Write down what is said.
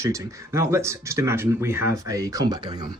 Shooting. Now let's just imagine we have a combat going on.